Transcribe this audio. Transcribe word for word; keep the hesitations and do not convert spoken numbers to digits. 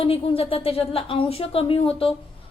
निघून जातात, त्याच्यातला अंश कमी होतो.